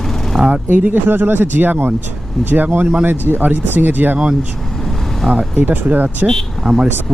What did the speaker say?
আর এইদিকে সোজা চলে আসে জিয়াগঞ্জ। জিয়াগঞ্জ মানে অরিজিৎ সিংয়ের জিয়াগঞ্জ। আর এইটা সোজা যাচ্ছে আমার স্কুল।